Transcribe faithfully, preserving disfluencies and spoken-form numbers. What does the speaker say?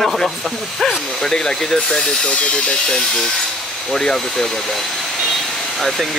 Pratik, Lucky just said it's okay to take friends' booze. What do you have to say about that? I think.